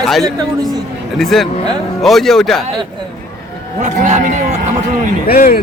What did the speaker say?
নিছেন? ওই যে ওইটা।